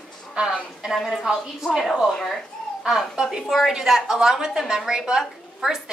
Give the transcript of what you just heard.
And I'm going to call each kiddo over. But before I do that, along with the memory book, first